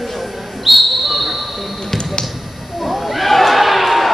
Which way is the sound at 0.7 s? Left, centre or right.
Centre.